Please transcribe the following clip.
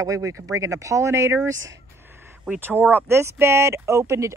That way we can bring in the pollinators. We tore up this bed, opened it